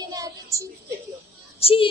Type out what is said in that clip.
Genelde çiğ tüketiyor. Çiğ.